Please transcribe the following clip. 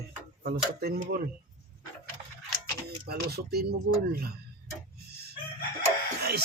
Palusutin mo, Gol. Eh, palusutin mo, Gol. Ay.